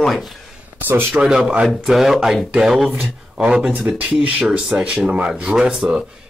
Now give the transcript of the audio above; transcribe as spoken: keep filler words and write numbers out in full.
Point. So straight up, I del- I delved all up into the t-shirt section of my dresser.